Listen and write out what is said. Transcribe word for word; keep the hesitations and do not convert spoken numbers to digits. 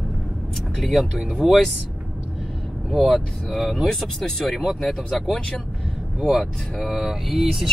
Клиенту инвойс. Вот. Ну и, собственно, все. Ремонт на этом закончен. Вот. И сейчас.